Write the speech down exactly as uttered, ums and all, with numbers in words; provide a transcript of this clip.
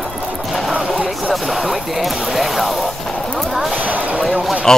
Picks up some quick damage with that combo. Player one. Oh.